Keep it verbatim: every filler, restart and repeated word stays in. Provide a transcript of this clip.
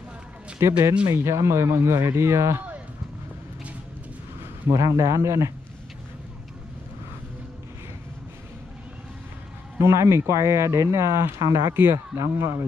Tiếp đến mình sẽ mời mọi người đi một hang đá nữa này. Lúc nãy mình quay đến hang đá kia, đang gọi.